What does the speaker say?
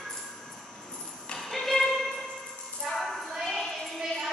That was late and you made.